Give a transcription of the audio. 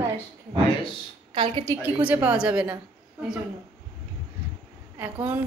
পায়েস। কালকে টিক্কি খুঁজে পাওয়া যাবে না, এই জন্য এখন।